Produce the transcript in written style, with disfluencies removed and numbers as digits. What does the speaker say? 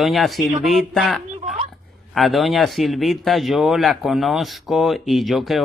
Doña Silvita, a doña Silvita yo la conozco y yo creo.